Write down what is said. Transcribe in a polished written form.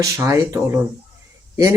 Şahit olun. Yeni.